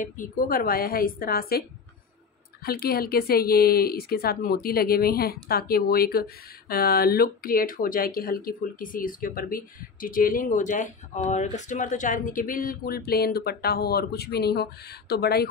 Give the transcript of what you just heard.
Pico करवाया है इस तरह से, हल्के हल्के से ये इसके साथ मोती लगे हुए हैं ताकि वो एक लुक क्रिएट हो जाए कि हल्की फुल्की सी इसके ऊपर भी डिटेलिंग हो जाए। और कस्टमर तो चाह रही थी कि बिल्कुल प्लेन दुपट्टा हो और कुछ भी नहीं हो, तो बड़ा ही।